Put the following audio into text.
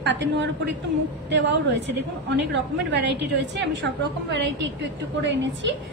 পাতের নোয়ার উপর একটু মুখ দেওয়াও রয়েছে। দেখুন অনেক রকমের ভ্যারাইটি রয়েছে, আমি সব রকম ভ্যারাইটি একটু একটু করে এনেছি।